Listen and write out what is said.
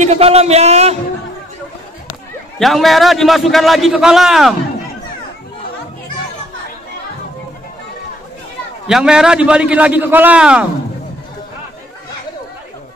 Ke kolam ya. Yang merah dimasukkan lagi ke kolam. Yang merah dibalikin lagi ke kolam.